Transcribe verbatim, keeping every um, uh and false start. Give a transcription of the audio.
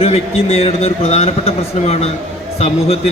വ്യക്തിയും നേരിടുന്ന ഒരു പ്രധാനപ്പെട്ട പ്രശ്നമാണ് സമൂഹത്തിൽ.